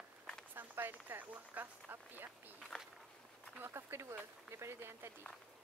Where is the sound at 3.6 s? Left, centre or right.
Right.